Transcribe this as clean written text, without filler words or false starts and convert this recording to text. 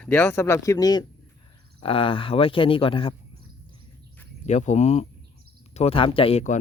เดี๋ยวสำหรับคลิปนี้ เอาไว้แค่นี้ก่อนนะครับ เดี๋ยวผม โทรถามจ่าเอกก่อน